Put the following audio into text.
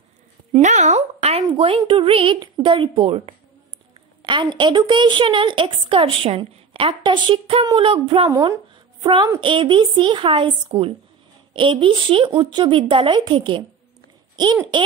Now I am going to read the report. An educational excursion, একটা শিক্ষামূলক ভ্রমণ, from ABC High School, ABC উচ্চ বিদ্যালয় থেকে। ইন